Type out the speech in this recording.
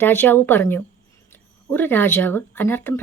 രാജാവ് പറഞ്ഞു. ഒരു രാജാവ് അനർത്ഥം.